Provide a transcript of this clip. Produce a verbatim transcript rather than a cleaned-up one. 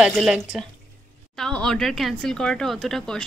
বাজে লাগছে। তাও অর্ডার ক্যান্সেল করাটা অতটা কষ্ট।